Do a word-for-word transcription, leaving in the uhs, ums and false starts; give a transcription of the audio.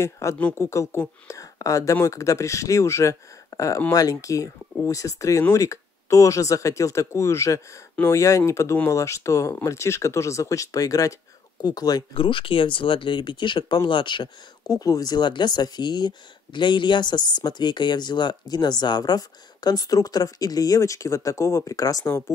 Одну куколку. А домой, когда пришли, уже маленький у сестры Нурик тоже захотел такую же, но я не подумала, что мальчишка тоже захочет поиграть куклой. Игрушки я взяла для ребятишек помладше. Куклу взяла для Софии, для Ильяса с Матвейкой я взяла динозавров, конструкторов, и для Евочки вот такого прекрасного.